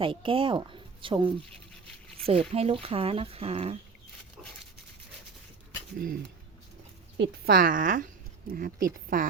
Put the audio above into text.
ส่แก้วชง เสิร์ฟให้ลูกค้านะคะ ปิดฝา นะคะปิดฝา